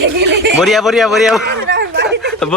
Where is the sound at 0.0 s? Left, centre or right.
Right.